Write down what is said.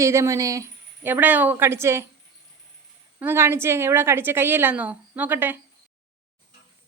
ചെയ്തേ മോനെ? എവിടെ കടിച്ചേ? ഒന്ന് കാണിച്ചേ, എവിടെ കടിച്ചേ? കയ്യിലാന്നോ? നോക്കട്ടെ.